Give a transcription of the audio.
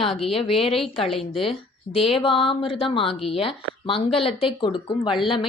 ஆகிய வேரைக் களைந்து தேவாமிர்தமாகிய மங்களத்தைக் கொடுக்கும் வல்லமை.